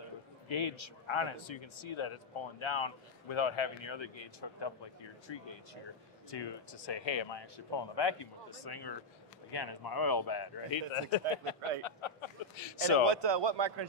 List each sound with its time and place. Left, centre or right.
0.5 s speech: left
11.0 s speech: left
11.8 s a sound: left
13.0 s a man's voice: right